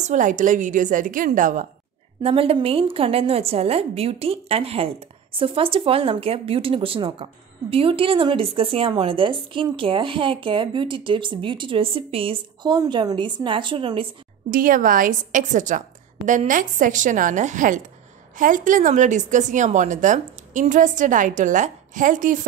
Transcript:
Useful ആയിട്ടുള്ള videos ആയിരിക്കും ഉണ്ടാവുക. നമ്മളുടെ മെയിൻ കണ്ടന്റ് എന്ന് വെച്ചാൽ beauty and health. So first of all നമുക്ക് ബ്യൂട്ടിനെ കുറിച്ച് നോക്കാം. ബ്യൂട്ടിയിൽ നമ്മൾ ഡിസ്കസ് ചെയ്യാൻ പോണത് skin care, hair care, beauty tips, beauty recipes, home remedies, natural remedies, DIYs etcetera. The next section ആണ് ഹെൽത്ത്. ഹെൽത്തിൽ നമ്മൾ ഡിസ്കസ് ചെയ്യാൻ പോണത് ഇൻട്രസ്റ്റഡ് ആയിട്ടുള്ള ഹെൽത്തി.